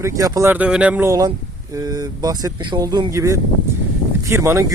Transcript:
Yapılarda önemli olan bahsetmiş olduğum gibi firmanın